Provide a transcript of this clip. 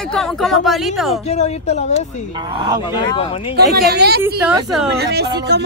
Como Pablito. Quiero oírte la Bessie. Ah, ok, como niño. Es que es bien chistoso.